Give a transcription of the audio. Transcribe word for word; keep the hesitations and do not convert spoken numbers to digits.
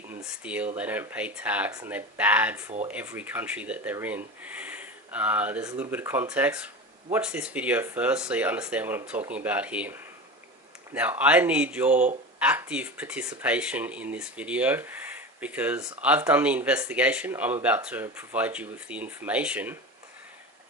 And steal, they don't pay tax, and they're bad for every country that they're in. Uh, there's a little bit of context. Watch this video first so you understand what I'm talking about here. Now, I need your active participation in this video because I've done the investigation. I'm about to provide you with the information.